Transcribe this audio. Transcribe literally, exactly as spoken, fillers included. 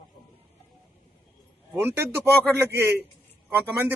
ఒంటెద్దు పోకడ్లకి కొంతమంది.